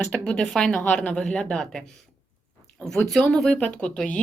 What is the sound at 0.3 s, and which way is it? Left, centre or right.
Speech, centre.